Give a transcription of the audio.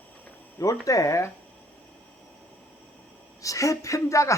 요때 새 편자가.